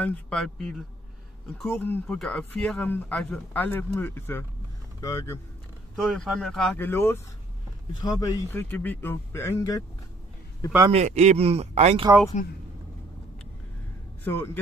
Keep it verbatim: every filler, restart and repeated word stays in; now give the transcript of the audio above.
Beispiel einen Kuchen fotografieren, also alles Mögliche, Leute. So, jetzt fahren wir gerade los. Ich hoffe, ich kriege das Video beendet. Ich war mir eben einkaufen. So.